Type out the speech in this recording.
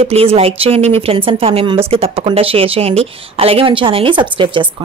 Please like చేయండి, మీ friends and family మెంబర్స్కి తప్పకుండా షేర్ చేయండి. అలాగే మన ఛానల్ని సబ్స్క్రైబ్ చేసుకోండి.